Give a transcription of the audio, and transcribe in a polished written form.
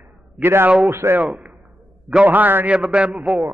Get out of old self. Go higher than you ever been before.